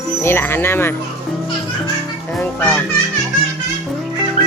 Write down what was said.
นี่แหละหันหน้ามา หนึ่งสอง